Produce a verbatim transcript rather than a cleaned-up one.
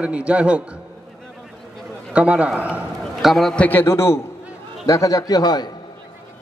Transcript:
যাই হোক, Camara, Camara থেকে ডুডু, দেখা যাক কি হয়।